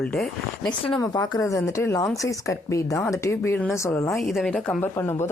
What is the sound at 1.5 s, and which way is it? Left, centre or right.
Speech, left.